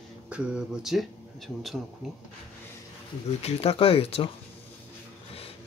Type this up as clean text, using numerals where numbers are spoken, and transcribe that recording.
그 뭐지? 다시 멈춰놓고 물기를 닦아야겠죠?